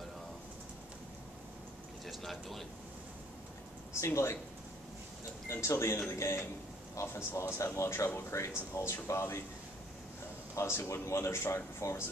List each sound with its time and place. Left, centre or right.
2.0 s speech: centre
3.9 s speech: left
5.5 s speech: left
10.5 s speech: left